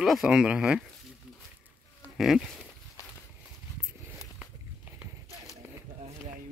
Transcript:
La sombra, ¿eh? ¿Eh?